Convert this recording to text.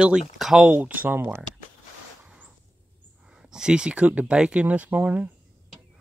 Really cold somewhere. Cece cooked the bacon this morning.